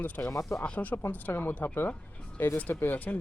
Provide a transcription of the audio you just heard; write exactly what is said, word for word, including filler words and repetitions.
টাকা, মাত্র আঠারোশো পঞ্চাশ টাকার মধ্যে আপনারা এই ড্রেসটা পেয়ে যাচ্ছেন।